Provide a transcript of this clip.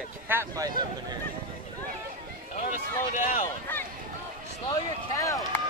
A cat fight up in here. Tell her to slow down. Slow your cow.